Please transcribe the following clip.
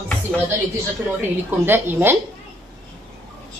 هذا اللي déjà كنوريه لكم دائما.